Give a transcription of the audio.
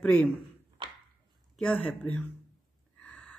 प्रेम क्या है? प्रेम।